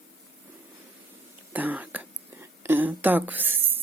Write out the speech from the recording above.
Так.